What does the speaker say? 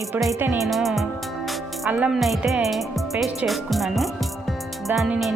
ఇప్పుడైతే నేను అల్లంనైతే పేస్ట్ చేసుకున్నాను. దాన్ని నేను.